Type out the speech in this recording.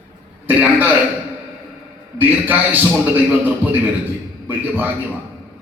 രണ്ട്, ദീർഘായുസ് കൊണ്ട് ദൈവം തൃപ്തി വരുത്തി, വലിയ ഭാഗ്യമാണ്.